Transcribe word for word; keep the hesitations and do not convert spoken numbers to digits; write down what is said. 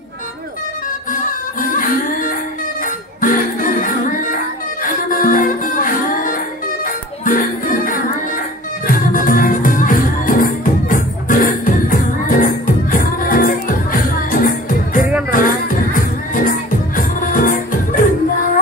తిరగండి రా.